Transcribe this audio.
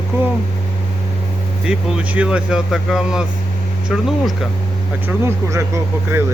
І вийшла така у нас чорнушка. А чорнушку вже покрили.